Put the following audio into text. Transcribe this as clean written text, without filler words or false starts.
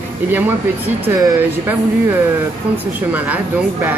Et bien moi petite, j'ai pas voulu prendre ce chemin-là, donc.